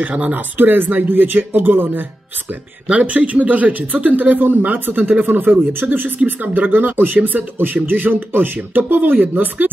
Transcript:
Ananasów, które znajdujecie ogolone w sklepie. No ale przejdźmy do rzeczy. Co ten telefon ma, co ten telefon oferuje? Przede wszystkim Snapdragona 888. Topową jednostkę.